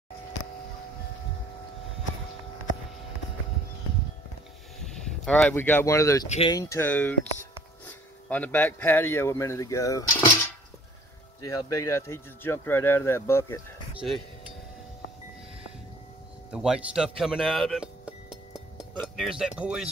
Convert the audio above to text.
All right, we got one of those cane toads on the back patio a minute ago. See how big that, he just jumped right out of that bucket. See? The white stuff coming out of him. Look, there's that poison.